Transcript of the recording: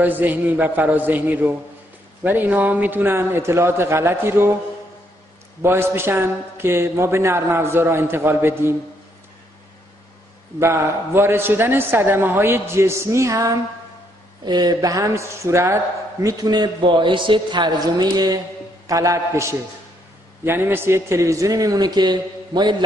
ذهنی و فراذهنی رو، ولی اینها می‌تونن اطلاعات غلطی رو باعث بشن که ما به نرم افزارها انتقال بدیم. و وارد شدن صدمه های جسمی هم به همین صورت می‌تونه باعث ترجمه غلط بشه. یعنی مثل یه تلویزیونی میمونه که ما یه.